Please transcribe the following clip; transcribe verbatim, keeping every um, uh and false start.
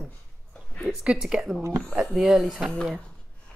It's good to get them at the early time of the year.